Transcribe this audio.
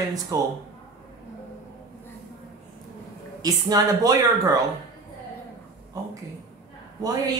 In school? Is Ngan a boy or a girl? Okay. Why are you